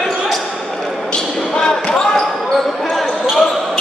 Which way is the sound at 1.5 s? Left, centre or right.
Centre.